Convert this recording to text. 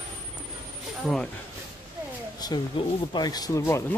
Right, so we've got all the bags to the right. They're